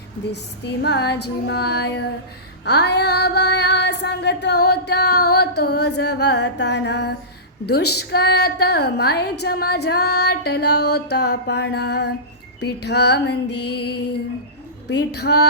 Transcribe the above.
दिसती माझी माय. आया बाया सांगत होत्या होतो जवाताना, दुष्काळात मायच्या माझ्या आटला होता पाणा. पिठामंदी पिठा.